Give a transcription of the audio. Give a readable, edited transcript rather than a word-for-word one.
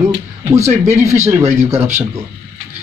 ऊ चाहिँ बेनिफिसियरी भइदियो करप्सनको।